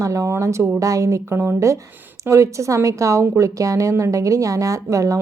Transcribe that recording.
നല്ലോണം ചൂടായി നിൽക്കണോണ്ട് ഒരു ഉച്ച സമയമൊക്കെ ആവും കുളിക്കാൻ എന്നുണ്ടെങ്കിൽ ഞാൻ ആ വെള്ളം.